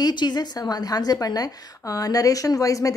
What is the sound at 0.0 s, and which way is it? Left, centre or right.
A woman's voice, left.